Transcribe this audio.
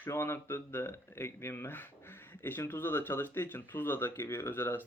Şu anekdotu da ekleyeyim ben. Eşim Tuzla'da çalıştığı için Tuzla'daki bir özel